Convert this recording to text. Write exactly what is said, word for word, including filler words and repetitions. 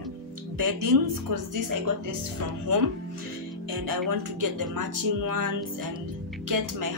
beddings, because this, I got this from home, and I want to get the matching ones and get my